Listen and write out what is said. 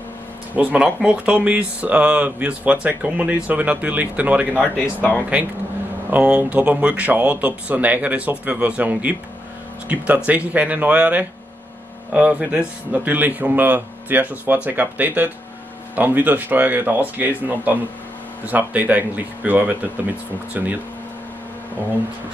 Was wir noch gemacht haben ist, wie das Fahrzeug gekommen ist, habe ich natürlich den Originaltester angehängt und habe einmal geschaut, ob es eine neuere Softwareversion gibt. Es gibt tatsächlich eine neuere für das. Natürlich haben wir zuerst das Fahrzeug updated, dann wieder das Steuergerät ausgelesen und dann das Update eigentlich bearbeitet, damit es funktioniert. Und